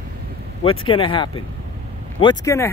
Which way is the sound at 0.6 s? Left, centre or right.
Centre.